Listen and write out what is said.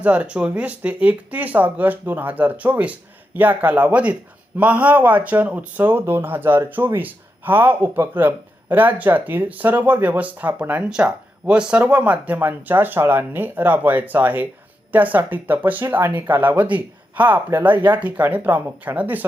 2024 ते 31 ऑगस्ट 2024 या कालावधीत महावाचन उत्सव 2024 हा उपक्रम राज्यातील सर्व व्यवस्थापनांच्या व सर्व माध्यमांच्या शाळांनी राबवायचा आहे. त्यासाठी तपशील आणि कालावधी हा आपल्याला या ठिकाणी प्रामुख्यानं दिसत.